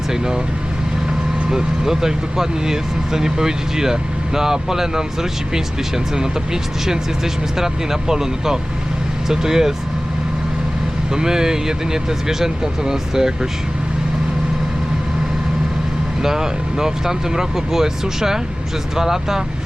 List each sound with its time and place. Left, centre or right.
1.5 s speech: centre
6.1 s speech: centre
11.1 s speech: centre
16.2 s speech: centre